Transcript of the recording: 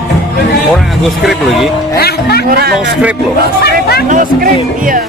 Ora nganggo skrip lho iki. No script lho. No script, iya.